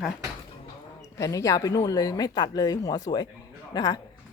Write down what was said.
แผ่นนี้ยาวไปนู่นเลยไม่ตัดเลยหัวสวยนะคะ